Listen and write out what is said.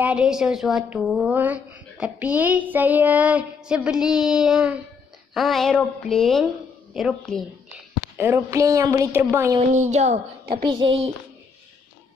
Ada sesuatu, tapi saya beli aeroplane yang boleh terbang yang warna hijau. Tapi saya.